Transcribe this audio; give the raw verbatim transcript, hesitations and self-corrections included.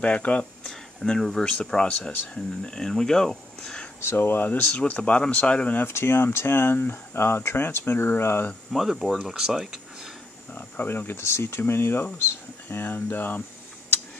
Back up, and then reverse the process, and, and we go. So uh, this is what the bottom side of an F T M ten uh, transmitter uh, motherboard looks like. Uh, probably don't get to see too many of those. And um,